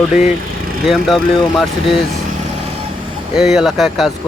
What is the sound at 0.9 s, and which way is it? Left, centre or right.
Speech, centre.